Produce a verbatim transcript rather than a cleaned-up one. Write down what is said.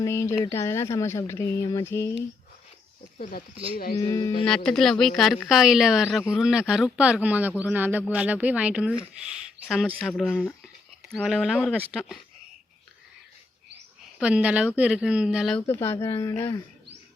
சொல்லிட்டு அதெல்லாம் சமைச்சு சாப்பிட்ருக்கீங்க அம்மாச்சி. நத்தத்தில் போய் கருக்காயில் வர்ற குருணை கருப்பாக இருக்குமா அந்த குருணை, அதை அதை போய் வாங்கிட்டு வந்து சமைச்சு சாப்பிடுவாங்களாம். அவ்வளோவெல்லாம் ஒரு கஷ்டம். இப்போ இந்த அளவுக்கு இருக்குது, இந்த அளவுக்கு பார்க்குறாங்கடா.